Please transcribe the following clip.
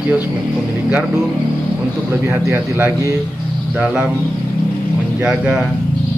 Kios, pemilik gardu untuk lebih hati-hati lagi dalam menjaga.